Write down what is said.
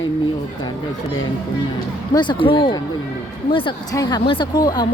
มีโอกาสได้แสดงผลงาน เมื่อสักครู่ ทีละครั้งก็ยังดี ใช่ค่ะ เมื่อสักครู่เอา